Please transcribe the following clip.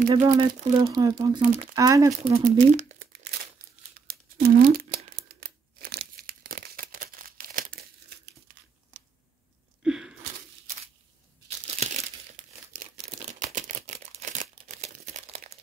D'abord la couleur, par exemple A, la couleur B. Voilà.